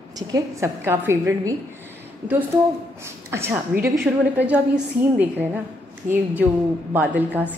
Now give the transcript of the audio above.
ठीक है, सबका फेवरेट भी। दोस्तों अच्छा, वीडियो के शुरू होने पर जो आप ये सीन देख रहे हैं ना, ये जो बादल का।